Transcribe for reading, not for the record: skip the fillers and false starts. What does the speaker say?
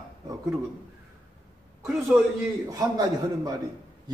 그러고 그래서 이 환관이 하는 말이.